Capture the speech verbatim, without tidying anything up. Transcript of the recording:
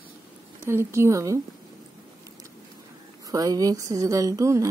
তাহলে কি হবে? Five x is equal to.